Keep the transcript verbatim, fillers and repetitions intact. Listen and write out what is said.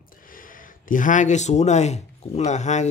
Thì hai cái số này cũng là hai.